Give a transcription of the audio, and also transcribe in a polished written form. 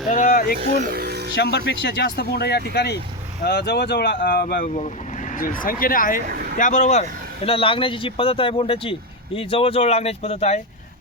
तर एकूण 100पेक्षा जास्त बोंड या ठिकाणी जवळजवळ संख्येने आहे. त्याबरोबर याला लागण्याची जी पद्धत आहे बोंडाची, ही जवळजवळ लागण्याची पद्धत आहे.